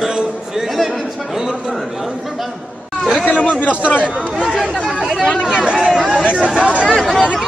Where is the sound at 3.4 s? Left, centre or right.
Left.